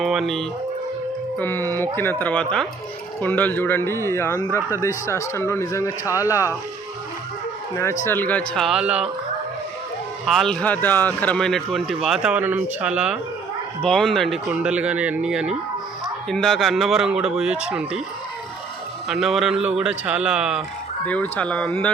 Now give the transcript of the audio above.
అమ్మవారిని మొక్కిన తర్వాత కొండలు చూడండి. ఆంధ్రప్రదేశ్ రాష్ట్రంలో నిజంగా చాలా న్యాచురల్గా చాలా ఆహ్లాదకరమైనటువంటి వాతావరణం చాలా బాగుందండి. కొండలు కానీ అన్నీ కానీ. ఇందాక అన్నవరం కూడా పోయి వచ్చినుంటి. అన్నవరంలో కూడా చాలా దేవుడు చాలా అందంగా.